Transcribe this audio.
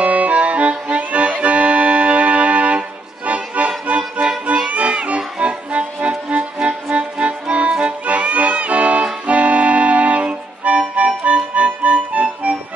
(no speech)